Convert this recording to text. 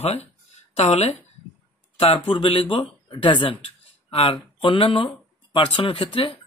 হয়, তাহলে তার পূর্বে লিখব ডাজন্ট, আর অন্যান্য পার্সনের ক্ষেত্রে।